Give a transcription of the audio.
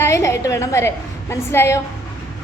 സ്റ്റൈലായിട്ട് വേണം വരാൻ, മനസ്സിലായോ?